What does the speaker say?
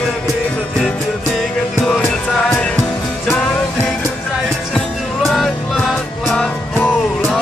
มีสถิตอยู่ที่กันดวงใจ เธอที่ดวงใจฉันจะรักรักรักโอ้เรา